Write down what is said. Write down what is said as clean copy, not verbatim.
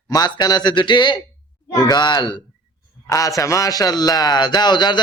মাঝখানে আছে দুটি গাল। আচ্ছা, মাশাআল্লাহ, যাও যার।